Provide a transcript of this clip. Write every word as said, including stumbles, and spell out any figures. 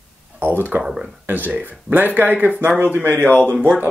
Altered Carbon, een zeven. Blijf kijken naar Multimedia Alden. Word